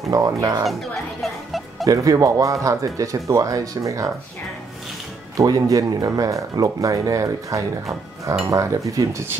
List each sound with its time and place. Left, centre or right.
0.1 s speech: right
0.7 s a sound: centre
1.9 s speech: right
5.4 s speech: right
8.5 s cutlery: right